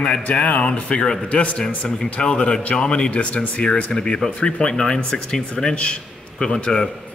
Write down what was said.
That down to figure out the distance, and we can tell that a Jominy distance here is going to be about 3.9 sixteenths of an inch, equivalent to